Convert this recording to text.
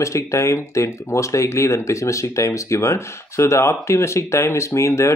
Time, then most likely then pessimistic time is given. So the optimistic time is mean that.